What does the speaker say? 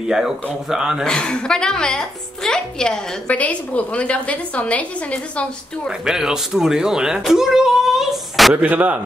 Die jij ook ongeveer aan hebt. Maar dan met streepjes. Bij deze broek, want ik dacht dit is dan netjes en dit is dan stoer. Ik ben een heel stoere jongen, hè? Toedels! Wat heb je gedaan?